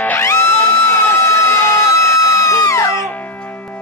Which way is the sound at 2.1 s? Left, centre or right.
Left.